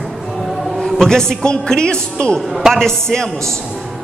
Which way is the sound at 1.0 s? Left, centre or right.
Centre.